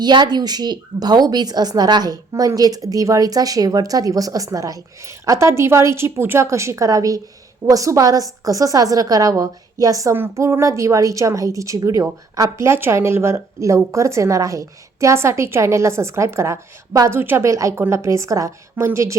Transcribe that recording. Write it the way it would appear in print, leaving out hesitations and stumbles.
या दिवशी भाऊबीज असणार आहे, म्हणजेच दिवाळीचा शेवटचा दिवस असणार आहे. आता दिवाळीची पूजा कशी करावी, वसुबारस कसं साजरं करावं, या संपूर्ण दिवाळीच्या माहितीची व्हिडिओ आपल्या चॅनेलवर लवकरच येणार आहे. त्यासाठी चॅनेलला सबस्क्राईब करा, बाजूच्या बेल आयकॉनला प्रेस करा, म्हणजे.